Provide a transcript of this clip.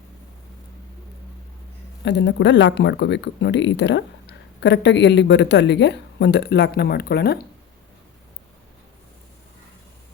ಅದನ್ನು ಕೂಡ ಲಾಕ್ ಮಾಡ್ಕೋಬೇಕು. ನೋಡಿ, ಈ ಥರ ಕರೆಕ್ಟಾಗಿ ಎಲ್ಲಿಗೆ ಬರುತ್ತೋ ಅಲ್ಲಿಗೆ ಒಂದು ಲಾಕ್ನ ಮಾಡ್ಕೊಳ್ಳೋಣ.